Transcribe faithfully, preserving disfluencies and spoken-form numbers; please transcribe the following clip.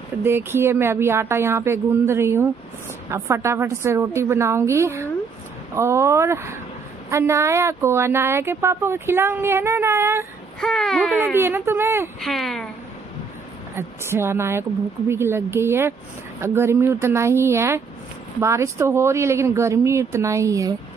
तो देखिए मैं अभी आटा यहाँ पे गूंद रही हूँ, अब फटाफट से रोटी बनाऊंगी और अनाया को, अनाया के पापा को खिलाऊंगी, है ना अनाया? हाँ। भूख लगी है ना तुम्हें? हाँ। अच्छा, अनाया को भूख भी लग गई है। गर्मी उतना ही है, बारिश तो हो रही है लेकिन गर्मी उतना ही है।